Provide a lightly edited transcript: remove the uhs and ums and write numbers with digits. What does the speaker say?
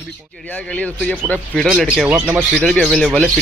चिड़िया के लिए दोस्तों ये पूरा फीडर लटके हुआ, अपने पास फीडर भी अवेलेबल है।